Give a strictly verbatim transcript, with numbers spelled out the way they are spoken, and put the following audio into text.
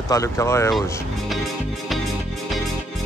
Itália o que ela é hoje.